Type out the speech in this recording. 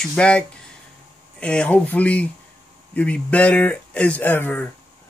You back, and hopefully you'll be better as ever.